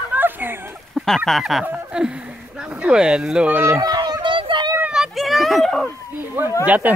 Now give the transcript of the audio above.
Juelule. Ya te.